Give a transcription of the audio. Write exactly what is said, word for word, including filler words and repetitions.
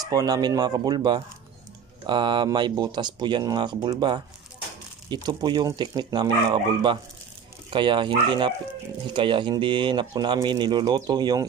Po namin mga kabulba, uh, may butas po yan mga kabulba. Ito po yung technique namin mga kabulba. Kaya hindi na, kaya hindi na po namin niluluto yung